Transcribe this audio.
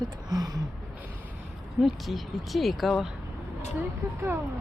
Ну, tea. І tea, і кава. Це какао.